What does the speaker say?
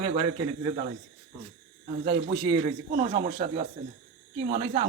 ঘরের কেনেতে দাঁড়াইছি, আমি যাই বসে রয়েছি, কোনো সমস্যা দিয়ে আসছে না। কি মনে হয়েছে?